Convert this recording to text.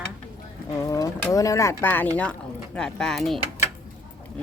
โอ้ เออ แนวลาดปลานี่เนาะ ลาดปลานี่